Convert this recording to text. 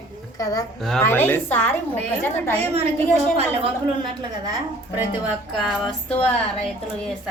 కదా. అయినా ఈసారి మొక్కజొన్న అంటే మనకి ఇప్పుడు పల్లె వంపులు ఉన్నట్లు కదా, ప్రతి ఒక్క వస్తువు రైతులు.